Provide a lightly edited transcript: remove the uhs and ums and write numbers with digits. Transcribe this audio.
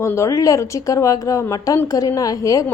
ಒಂದೊಳ್ಳೆ ರುಚಿಕರವಾಗಿರೋ ಮಟನ್ ಕರಿನ ಹೇಗೆ.